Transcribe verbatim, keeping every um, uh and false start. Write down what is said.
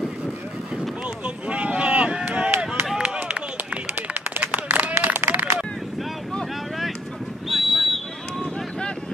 Well done, keeper. Well goalkeeping.